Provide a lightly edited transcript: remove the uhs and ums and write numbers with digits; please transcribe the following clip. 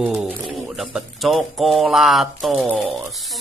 Dapat Chocolatos.